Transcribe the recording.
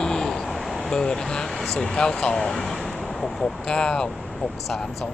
เบอร์นะฮะ 092 669 63